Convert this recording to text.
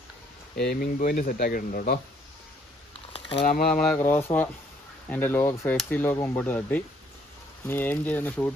Aiming point set ആക്കിയിട്ടുണ്ട് കേട്ടോ. അപ്പോൾ നമ്മൾ നമ്മളെ ക്രോസ് എന്റെ lock, safety lock മുമ്പോട്ട് തട്ടി. ഇനി എയിം ചെയ്തൊന്ന് ഷൂട്ട്.